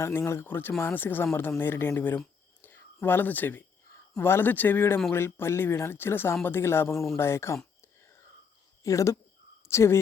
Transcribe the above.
നിങ്ങൾക്ക് കുറച്ച് മാനസിക സമ്മർദ്ദം നേരിടേണ്ടി വരും. വലത് ചെവി. വലത് ചെവിയുടെ മുകളിൽ പല്ലി വീണാൽ ചില സാമ്പത്തിക ലാഭങ്ങൾ ഉണ്ടായേക്കാം. ഇടതു ചെവി.